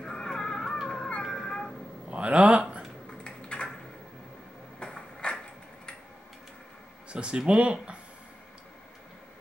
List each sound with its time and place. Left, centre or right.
0.0 s a sound: centre
0.8 s cat: centre
2.0 s speech: right
3.1 s typing: centre
4.7 s a sound: centre
7.1 s speech: centre